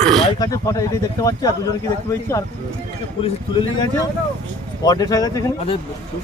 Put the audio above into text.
Bike আছে, photo এটাই দেখতে পাচ্ছি, আর দুজনকে দেখতে পাচ্ছি। আর পুলিশ তুলে নিয়ে গেছে, স্পট ডেড হয়ে গেছে এখানে। আমাদের।